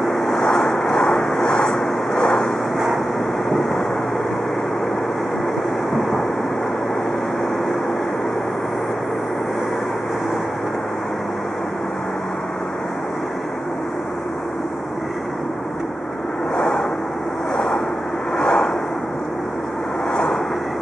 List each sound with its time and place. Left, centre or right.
0.1 s vehicle: centre
3.4 s vehicle: centre
16.5 s vehicle: centre
18.4 s a sound: centre